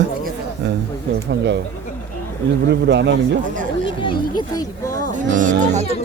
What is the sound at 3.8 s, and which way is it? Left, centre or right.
Speech, left.